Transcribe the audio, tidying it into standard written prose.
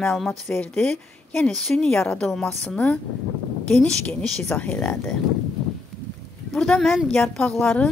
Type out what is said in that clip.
Məlumat verdi. Yəni süni yaradılmasını geniş-geniş izah elədi. Burada mən yarpaqların